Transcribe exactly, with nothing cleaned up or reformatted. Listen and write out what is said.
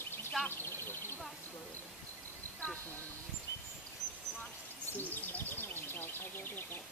Stop. Go back. Stop. Wash. See, and that's how I felt. I wrote it that.